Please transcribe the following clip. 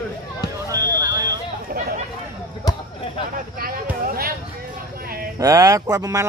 Kowe pemain.